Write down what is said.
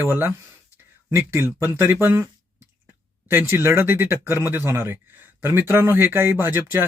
लेवलला निघतील, पण तरी पण त्यांची लढत ही ती टक्करमध्येच होणार आहे. तर मित्रांनो, हे काही भाजपच्या.